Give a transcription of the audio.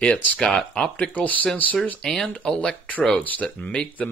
It's got optical sensors and electrodes that make the